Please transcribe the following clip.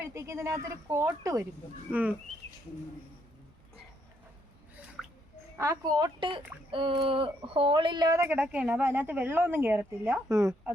അപ്പോഴത്തേക്ക് ഇതിനകത്തൊരു കോട്ട് വരും. ആ കോട്ട് ഹോളില്ലാതെ കിടക്കുകയാണ്. അപ്പൊ അതിനകത്ത് വെള്ളമൊന്നും കയറത്തില്ല.